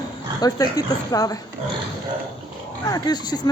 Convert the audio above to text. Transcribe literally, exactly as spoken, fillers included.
Ось такі то справи. А, звісно, шість.